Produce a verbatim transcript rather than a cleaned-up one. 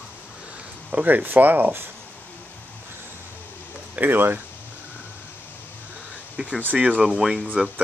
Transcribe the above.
Okay, fly off. Anyway, you can see his little wings up there.